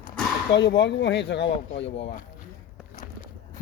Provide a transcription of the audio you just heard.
ตอยบก็ว่าเฮ็ดสกาวตอยบว่า